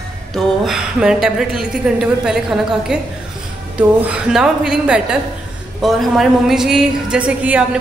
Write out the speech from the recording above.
तो मैंने टैबलेट ले ली थी घंटे भर पहले खाना खा के, तो now I am feeling better. और हमारे मम्मी जी, जैसे कि आपने